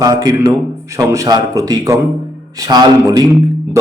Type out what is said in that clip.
সংসার প্রতীকং শালমলিং।